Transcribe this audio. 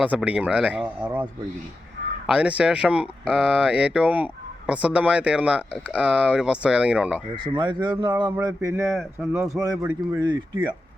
Class പഠിക്കുമ്പോഴല്ലേ? 6-ാം class പഠിക്കുന്നു. അതിനുശേഷം ഏറ്റവും പ്രസിദ്ധമായി തീർന്ന ഒരു പുസ്തകം ഏതെങ്കിലും ഉണ്ടോ? പ്രസിദ്ധമായി തീർന്നതാണ് നമ്മൾ പിന്നെ സെൻറ്റ് തോമസ് കോളേജിൽ പഠിക്കുമ്പോൾ ഇഷ്ടിക.